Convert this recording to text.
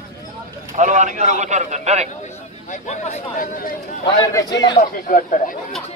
Palwanyň ýöre göterilsin, beriň. Hayır, kimin başı işlerlere?